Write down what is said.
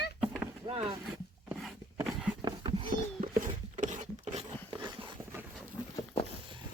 Ra.